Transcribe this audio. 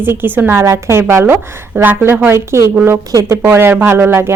কিছু না রাখাই ভালো, রাখলে হয় কি এগুলো খেতে পরে আর ভালো লাগে।